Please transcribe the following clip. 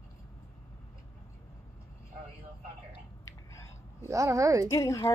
Oh, you little fucker. You gotta hurry. It's getting hard.